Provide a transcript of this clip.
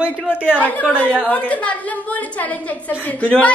Record ചെയ്യാം. Okay, നല്ലപോലെ challenge accept ചെയ്തു.